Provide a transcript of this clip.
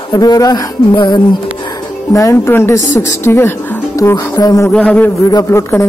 अभी हो रहा 9:26, ठीक है। तो टाइम हो गया, अभी वीडियो अपलोड करने।